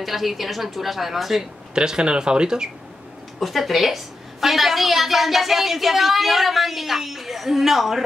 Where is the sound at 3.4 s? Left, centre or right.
Centre.